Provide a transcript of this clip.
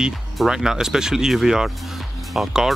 right now, especially if you are a car